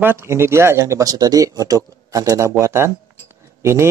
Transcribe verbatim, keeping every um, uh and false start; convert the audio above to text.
Ini dia yang dimaksud tadi untuk antena buatan. Ini.